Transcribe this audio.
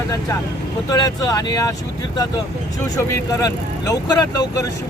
महाराजांच्या पुतळ्याचं आणि या शिवतीर्थाचं शिवशोभीकरण लवकरात लवकर.